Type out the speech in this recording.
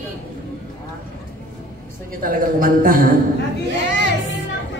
Gusto niyo talaga kumanta, ha? Yes!